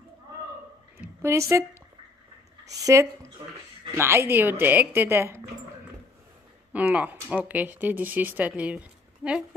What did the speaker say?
Prøv lige sit. Sit. Nej, det er jo det ikke, det der. Nå, okay. Det er de sidste af livet. Ja.